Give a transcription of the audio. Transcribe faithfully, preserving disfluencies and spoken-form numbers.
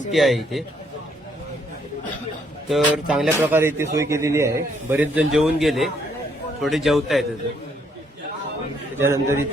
आहे इथे. तर चांगल्या प्रकारे इथे सोय केलेली आहे. बरेच जण जेवून गेले, थोडे जेवतायत अजून. त्याच्यानंतर इथे.